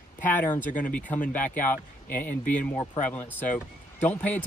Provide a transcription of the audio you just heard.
patterns are going to be coming back out and being more prevalent. So don't pay attention.